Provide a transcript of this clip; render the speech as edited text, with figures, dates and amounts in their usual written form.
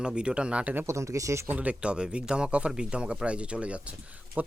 ভিডিওটা না টেনে প্রথম থেকে শেষ পর্যন্ত দেখতে হবে। বিগ ধামাকা অফার, বিগ ধামাকা প্রাইজে চলে যাচ্ছে।